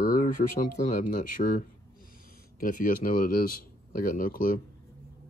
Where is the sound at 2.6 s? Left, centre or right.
Left.